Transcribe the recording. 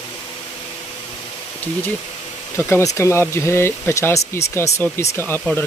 ठीक है जी। तो कम से कम आप जो है 50 पीस का 100 पीस का आप ऑर्डर।